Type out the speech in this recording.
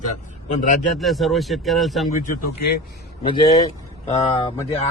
पण राज्यातल्या सर्व शेतकऱ्याला सांगू इच्छितो की म्हणजे.